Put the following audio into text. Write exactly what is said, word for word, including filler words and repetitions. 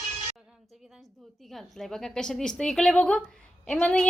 बघा, आमचा विरांश धोती घातलाय, बघा कसं दिसतं. इकडे बघू. ए म्हणू.